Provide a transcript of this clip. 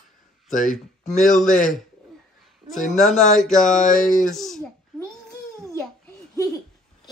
Say Millie. Say night-night, guys. Me.